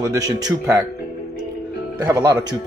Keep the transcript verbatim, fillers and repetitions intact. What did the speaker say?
Edition two pack. They have a lot of two